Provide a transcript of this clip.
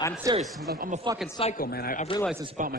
I'm serious. I'm a fucking psycho, man. I've realized this about myself.